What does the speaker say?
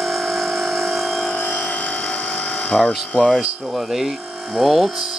Power supply is still at 8 volts.